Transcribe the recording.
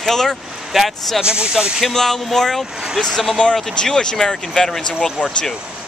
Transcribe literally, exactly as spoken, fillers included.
Pillar. That's, uh, remember we saw the Kimlau Memorial? This is a memorial to Jewish American veterans in World War Two.